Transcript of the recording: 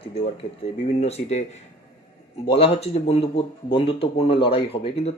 দেওয়ার ক্ষেত্রে বিভিন্ন সিটে বলা হচ্ছে যে বন্ধুত্বপূর্ণ লড়াই হবে, কিন্তু।